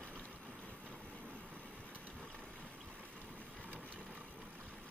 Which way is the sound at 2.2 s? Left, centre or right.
Centre.